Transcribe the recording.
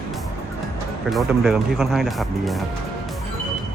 เป็นรถเดิมๆที่ค่อนข้างจะขับดีนะครับ